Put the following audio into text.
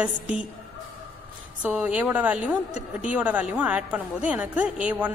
D. So ஏவோட வேல்யூவும் டியோட வேல்யூவும் ஆட் பண்ணும்போது எனக்கு ஏ ஒன்.